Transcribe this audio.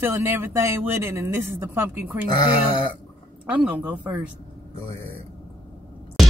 Filling everything with it, and this is the pumpkin cream filling. I'm gonna go first. Go ahead.